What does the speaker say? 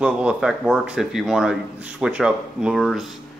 Swivel effect works if you want to switch up lures.